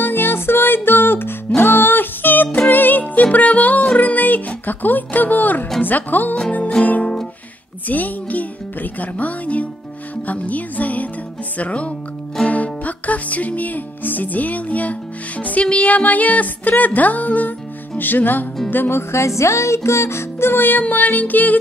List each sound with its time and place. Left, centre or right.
0.0 s music: left
11.5 s speech: left
12.4 s music: left